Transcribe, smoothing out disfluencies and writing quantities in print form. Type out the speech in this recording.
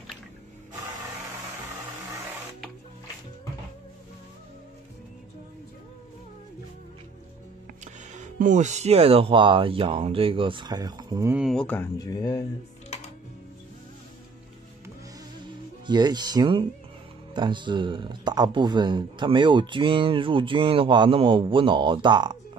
木屑的话，养这个彩虹，我感觉也行，但是大部分它没有菌入菌的话，那么无脑大。